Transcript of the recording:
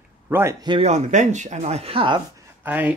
Right, here we are on the bench, and I have a